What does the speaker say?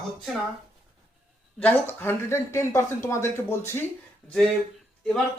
হচ্ছে না। যাই হোক, 110% তোমাদেরকে বলছি যে এবার।